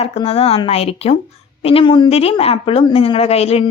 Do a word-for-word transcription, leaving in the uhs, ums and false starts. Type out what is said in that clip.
ചേർക്കുന്നത് നന്നായിരിക്കും. പിന്നെ മുന്തിരിയും ആപ്പിളും നിങ്ങളുടെ കയ്യിൽ.